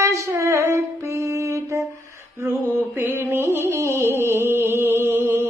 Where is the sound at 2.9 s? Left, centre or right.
Right.